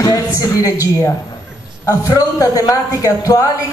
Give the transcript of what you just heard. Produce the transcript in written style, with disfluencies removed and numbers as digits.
Diversi di regia. Affronta tematiche attuali.